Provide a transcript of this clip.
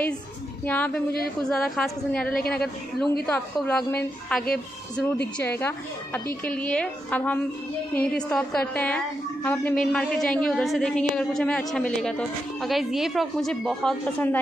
यहाँ पे मुझे कुछ ज़्यादा खास पसंद नहीं आ रहा, लेकिन अगर लूँगी तो आपको व्लॉग में आगे ज़रूर दिख जाएगा। अभी के लिए अब हम यहीं पे स्टॉप करते हैं, हम अपने मेन मार्केट जाएंगे, उधर से देखेंगे अगर कुछ हमें अच्छा मिलेगा तो। अगर ये फ्रॉक मुझे बहुत पसंद आई।